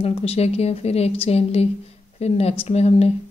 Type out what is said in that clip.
Crochet किया, फिर एक चेन ली, फिर नेक्स्ट में हमने।